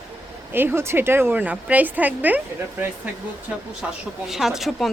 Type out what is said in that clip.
এই হচ্ছে এটার ওড়না। প্রাইস থাকবে? এটার প্রাইস থাকবে হচ্ছে আপু 750। 750।